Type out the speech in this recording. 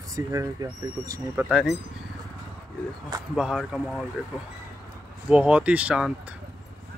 है या फिर कुछ नहीं पता नहीं। ये देखो बाहर का माहौल देखो, बहुत ही शांत।